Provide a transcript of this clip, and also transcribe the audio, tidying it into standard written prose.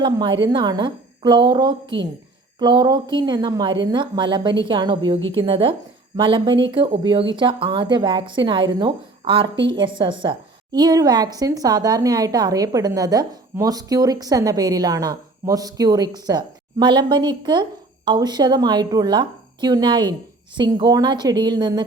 മരുന്നാണ് chloroquine. Chloroquine എന്ന മരുന്ന് മലമ്പനിക്കാണ് ഉപയോഗിക്കുന്നത്. മലമ്പനിക്ക് ഉപയോഗിച്ച ആദ്യ വാക്സിൻ ആയിരുന്നു RTSS. ഈ ഒരു വാക്സിൻ സാധാരണയായിട്ട് അറിയപ്പെടുന്നത് മൊസ്ക്യൂറിക്സ് എന്ന പേരിലാണ്. മൊസ്ക്യൂറിക്സ്. മലമ്പനിക്ക് ഔഷധമായിട്ടുള്ള ക്യുനൈൻ സിങ്കോണ ചെടിയിൽ നിന്ന്.